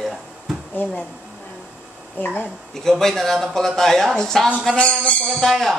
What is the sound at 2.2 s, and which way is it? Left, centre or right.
Speech, left.